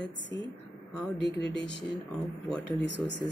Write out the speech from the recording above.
Let's see how degradation of water resources.